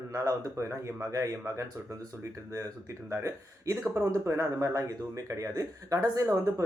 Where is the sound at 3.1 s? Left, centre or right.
Right.